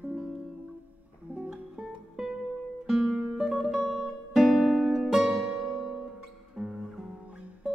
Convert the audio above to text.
(no speech)